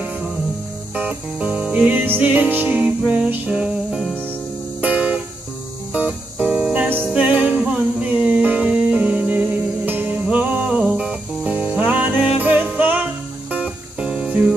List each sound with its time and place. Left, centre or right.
0.9 s music: centre